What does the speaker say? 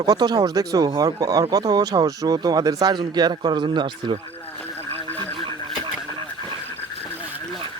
কত সাহস দেখছো, আর কত সাহস, ও তোমাদের চারজনকে অ্যাটাক করার জন্য আসছিল।